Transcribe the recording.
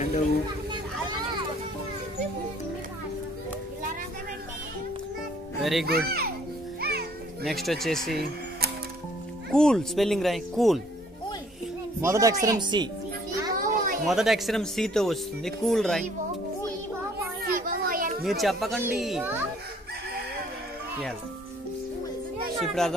Very good. Next వచ్చేసి cool. Spelling Roy. Cool. మొదటి అక్షరం సి, మొదటి అక్షరం సితో వస్తుంది. కూల్ రాయ్. మీరు చెప్పకండి. ఎల్. సో ఇప్పుడు అర్థం.